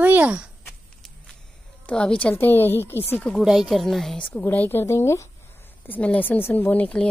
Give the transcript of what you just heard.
भैया। तो अभी चलते हैं, यही इसी को गुड़ाई करना है, इसको गुड़ाई कर देंगे। तो इसमें लहसुन वहसुन बोने के लिए।